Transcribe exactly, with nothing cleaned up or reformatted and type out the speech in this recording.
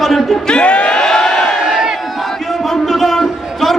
বলেন ঠিক কিনা? সাথী ও বন্ধুগণ।